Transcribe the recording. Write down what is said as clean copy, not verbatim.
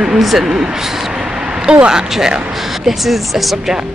And all that shit. This is a subject.